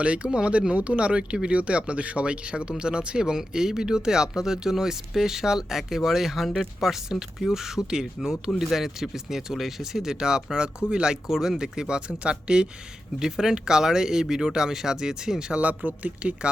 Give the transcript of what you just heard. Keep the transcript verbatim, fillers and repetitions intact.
আলাইকুম। আমাদের নতুন আরও একটি ভিডিওতে আপনাদের সবাইকে স্বাগতম জানাচ্ছি এবং এই ভিডিওতে আপনাদের জন্য স্পেশাল একেবারে hundred percent pure সুতির নতুন ডিজাইনের থ্রি পিস নিয়ে চলে এসেছি, যেটা আপনারা খুবই লাইক করবেন। দেখতেই পাচ্ছেন চারটি ডিফারেন্ট কালারে এই ভিডিওটা আমি সাজিয়েছি। ইনশাল্লাহ প্রত্যেকটি।